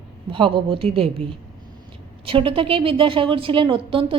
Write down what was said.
ভগবতী দেবী। ছোট থেকেই বিদ্যাসাগর ছিলেন অত্যন্ত